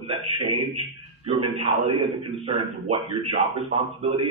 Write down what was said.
Does that change your mentality as it concerns what your job responsibility